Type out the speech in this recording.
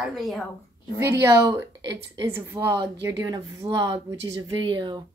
Video. Video, it's a vlog. You're doing a vlog, which is a video.